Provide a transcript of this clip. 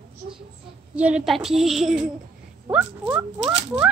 Il y a le papier.